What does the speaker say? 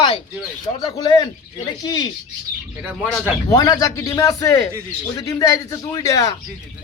জি ভাই। দরজা খুলেন। এটা কি? এটা ময়না যাক। ময়না জাকি ডিমে আছে? জি। ওই যে ডিম দেখাই দিচ্ছে দুইটা। জি।